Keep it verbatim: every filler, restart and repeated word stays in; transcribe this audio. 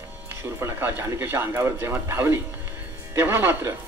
शूर्पणखा जानकीच्या अंगावर जेव्हा धावली तेव्हा मात्र.